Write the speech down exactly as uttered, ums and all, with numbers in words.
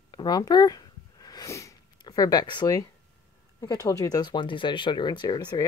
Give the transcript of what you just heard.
Romper for Bexley. I think I told you those onesies I just showed you were in zero to three.